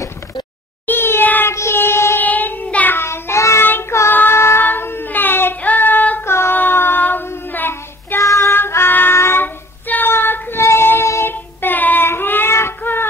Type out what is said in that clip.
Ihr Kinderlein, kommet, oh kommet doch all zur Krippe herkommet.